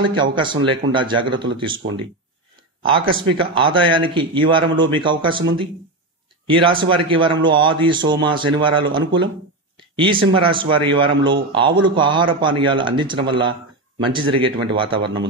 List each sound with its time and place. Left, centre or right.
0.0 s a man's voice: centre
3.3 s a man's voice: centre